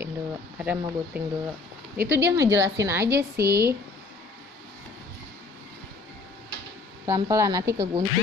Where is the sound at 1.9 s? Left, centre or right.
Centre.